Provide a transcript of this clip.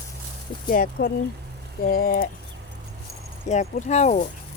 ไปแจกคนแจกผู้เฒ่า